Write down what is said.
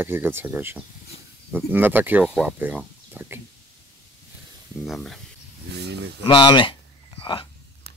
Takiego czegoś. O. Na takie ochłapy, o. Taki. Dobra. Wymienimy. Mamy.